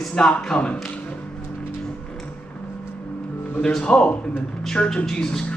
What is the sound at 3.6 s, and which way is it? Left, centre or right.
Speech, centre.